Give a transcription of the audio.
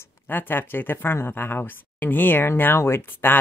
That's actually the front of the house. And here, now it's starting.